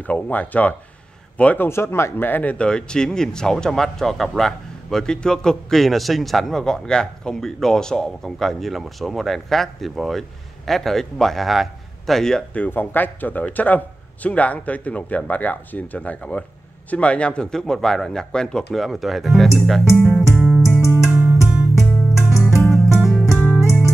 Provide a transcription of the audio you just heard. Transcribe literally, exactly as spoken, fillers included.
Khấu ngoài trời với công suất mạnh mẽ lên tới chín nghìn sáu trăm oát cho cặp loa, với kích thước cực kỳ là xinh xắn và gọn gàng, không bị đồ sộ và cồng kềnh như là một số model khác, thì với ét rờ ích bảy hai hai thể hiện từ phong cách cho tới chất âm xứng đáng tới từng đồng tiền bát gạo. Xin chân thành cảm ơn. Xin mời anh em thưởng thức một vài đoạn nhạc quen thuộc nữa mà tôi hay từng test trên kênh.